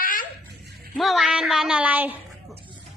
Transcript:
เมื่อวานวันอะไร